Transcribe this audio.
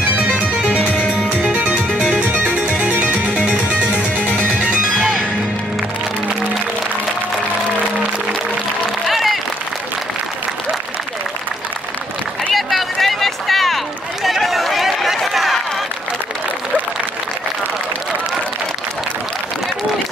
ありがとうございました。